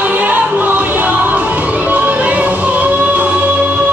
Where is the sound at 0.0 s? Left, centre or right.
Right.